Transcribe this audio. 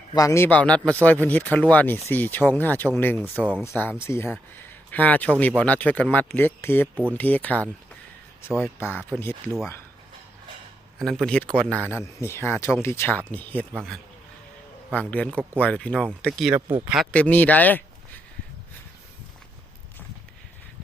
หว่างนี้บ่าวนัดมาซอยเพิ่นเฮ็ดครัวนี่ สี่ช่องห้าช่อง หนึ่ง สอง สาม สี่ ห้า ห้าช่องนี่บ่าวนัดช่วยกันมัดเหล็ก เทปูน เทคาน ซอยป๋าเพิ่นเฮ็ดรั้ว อันนั้นเพิ่นเฮ็ดก่อนหน้านั้น นี่ห้าช่องที่ฉาบนี่เฮ็ดหว่างหั้น หว่างเดือนกว่าๆ เลยพี่น้อง แต่กี้เราปลูกผักเต็มนี่ได้